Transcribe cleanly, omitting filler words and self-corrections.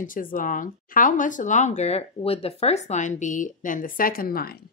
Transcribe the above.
Inches long, how much longer would the first line be than the second line?